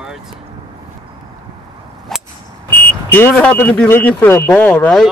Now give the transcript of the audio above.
You wouldn't happen to be looking for a ball, right?